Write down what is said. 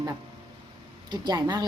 แบบ จุดใหญ่มากเลย